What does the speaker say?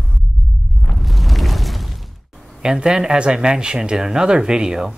And then, as I mentioned in another video,